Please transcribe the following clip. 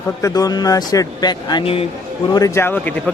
फक्त दोन shade pack आणि उर्वरित जे आवक आहे ते फक्त.